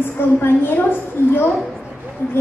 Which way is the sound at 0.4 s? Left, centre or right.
Left.